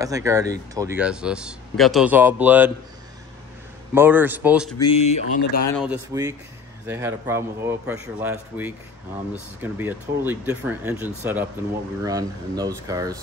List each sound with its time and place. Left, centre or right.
0.0 s speech: centre
3.9 s speech: centre
4.9 s speech: centre
5.8 s speech: centre